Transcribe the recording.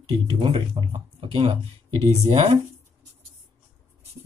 T2ன்னு right பண்ணலாம். ஓகேங்களா? It is a